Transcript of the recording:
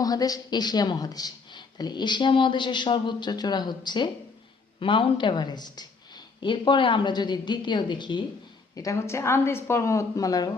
মহাদেশ? এশিয়া মহাদেশে। তাহলে এশিয়া মহাদেশের সর্বোচ্চ চূড়া হচ্ছে মাউন্ট এভারেস্ট। এরপরে আমরা যদি দ্বিতীয় দেখি, এটা হচ্ছে আন্দিজ পর্বতমালার।